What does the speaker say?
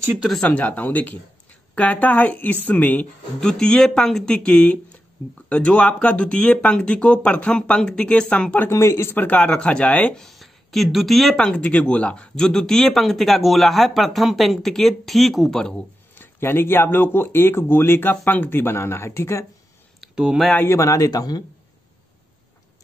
चित्र समझाता हूं। देखिए कहता है इसमें द्वितीय पंक्ति के जो आपका द्वितीय पंक्ति को प्रथम पंक्ति के संपर्क में इस प्रकार रखा जाए कि द्वितीय पंक्ति के गोला, जो द्वितीय पंक्ति का गोला है प्रथम पंक्ति के ठीक ऊपर हो, यानी कि आप लोगों को एक गोले का पंक्ति बनाना है, ठीक है। तो मैं आइए बना देता हूं।